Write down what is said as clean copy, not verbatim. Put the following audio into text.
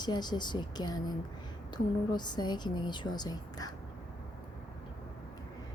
하실 수 있게 하는 통로로서의 기능이 주어져 있다.